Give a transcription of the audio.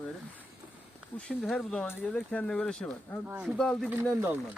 Bu şimdi her bu zaman gelir kendine göre şey var. Yani şu dal dibinden de alınır.